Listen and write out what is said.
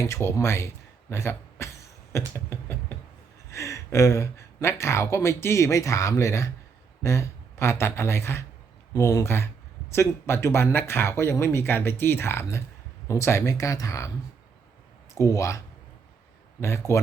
โฉมใหม่นะครับ เออนักข่าวก็ไม่จี้ไม่ถามเลยนะ ผ่าตัดอะไรคะ งงค่ะ ซึ่งปัจจุบันนักข่าวก็ยังไม่มีการไปจี้ถามนะสงสัยไม่กล้าถาม กลัว นะกลัว